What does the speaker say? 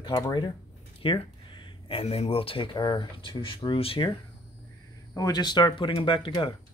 Carburetor here, and then we'll take our two screws here and we'll just start putting them back together.